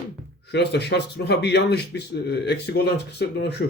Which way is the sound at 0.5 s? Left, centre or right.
Left.